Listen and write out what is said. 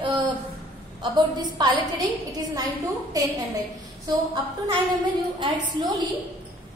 About this pilot reading, it is 9 to 10 ml. So up to 9 ml you add slowly.